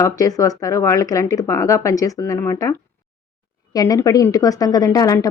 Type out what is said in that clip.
Job చేసి వస్తారో వాళ్ళకి ఇలాంటిది బాగా పనిచేస్తుంది అనమాట. ఎండని పడి ఇంటికి వస్తాం కదండి, అలాంటి.